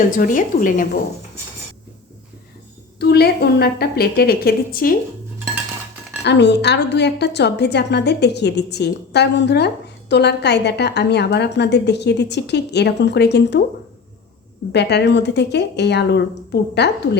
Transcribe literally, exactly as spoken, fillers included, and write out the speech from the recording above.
ঝরিয়ে তুলে নেব। তুলে অন্য একটা প্লেটে রেখে দিচ্ছি। আমি আরও দুই একটা চপ ভেজে আপনাদের দেখিয়ে দিচ্ছি। তাই বন্ধুরা, তোলার কায়দাটা আমি আবার আপনাদের দেখিয়ে দিচ্ছি। ঠিক এরকম করে কিন্তু ব্যাটারের মধ্যে থেকে এই আলুর পুরটা তুলে।